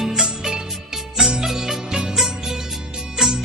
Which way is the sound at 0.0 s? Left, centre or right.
Centre.